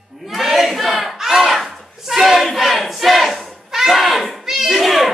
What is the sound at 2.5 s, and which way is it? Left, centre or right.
Battle cry, centre.